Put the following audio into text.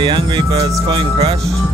The Angry Birds Coin Crash.